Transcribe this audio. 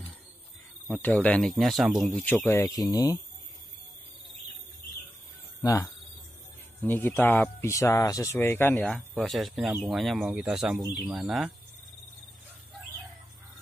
Model tekniknya sambung pucuk kayak gini. Nah, ini kita bisa sesuaikan ya proses penyambungannya, mau kita sambung di mana.